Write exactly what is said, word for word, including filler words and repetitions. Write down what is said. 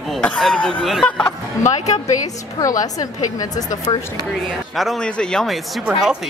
Edible glitter. Mica-based pearlescent pigments is the first ingredient. Not only is it yummy, it's super healthy.